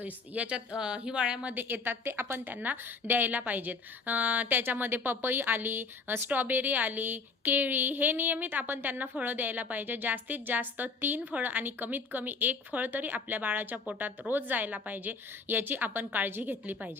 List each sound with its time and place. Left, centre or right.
0.0 s a woman's voice: right
1.5 s a woman's voice: right